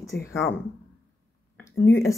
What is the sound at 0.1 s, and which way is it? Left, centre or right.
Speech, left.